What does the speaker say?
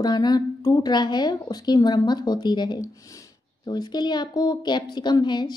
पुराना टूट रहा है उसकी मरम्मत होती रहे। तो इसके लिए आपको कैप्सिकम है,